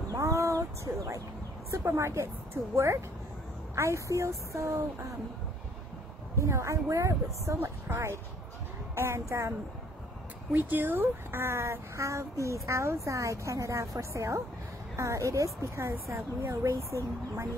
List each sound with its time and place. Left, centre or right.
0.1 s a sound: right
1.7 s speech: right
6.3 s speech: right
10.5 s speech: right